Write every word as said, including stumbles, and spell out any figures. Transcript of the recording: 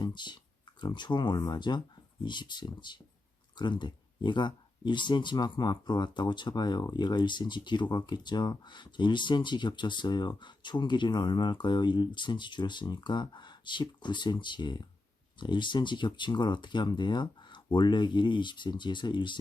센티미터. 그럼 총 얼마죠? 이십 센티미터. 그런데 얘가 일 센티미터만큼 앞으로 왔다고 쳐봐요. 얘가 일 센티미터 뒤로 갔겠죠? 자, 일 센티미터 겹쳤어요. 총 길이는 얼마일까요? 일 센티미터 줄었으니까 십구 센티미터예요. 자, 일 센티미터 겹친 걸 어떻게 하면 돼요? 원래 길이 이십 센티미터에서 일 센티미터.